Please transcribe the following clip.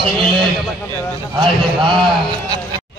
গেলেন। হায় রে হায়।